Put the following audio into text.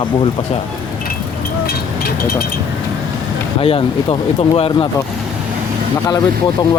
Buhol pa siya. Ito. Ayan, itong wire na to. Nakalabit po itong